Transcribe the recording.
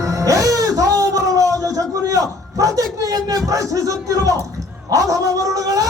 ಈ ಸೌಬಲರಾಜ ಶಕುನಿಯ ಪ್ರತಿಜ್ಞೆಯನ್ನೇ ಪ್ರಶ್ನಿಸುತ್ತಿರುವ ಅಧಮ ಮರುಳುಗಳೇ.